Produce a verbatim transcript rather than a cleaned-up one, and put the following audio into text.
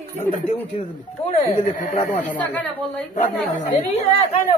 नंतर ते उठी कौन है? इधर खोपड़ा तो आता। कहना बोल रही। मेरी है कहना।